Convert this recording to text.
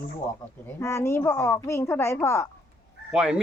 บ่ออกเอาตัวใด หานี้บ่ออก วิ่งเท่าใดพ่อ ห้อย